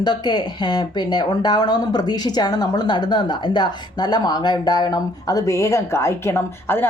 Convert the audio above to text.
എന്തൊക്കെ പിന്നെ ഉണ്ടാവണമെന്നും പ്രതീക്ഷിച്ചാണ് നമ്മൾ നടുന്നതെന്നാ. എന്താ, നല്ല മാങ്ങ ഉണ്ടാകണം, അത് വേഗം കായ്ക്കണം, അതിന്.